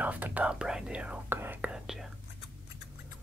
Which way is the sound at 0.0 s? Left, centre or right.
Centre.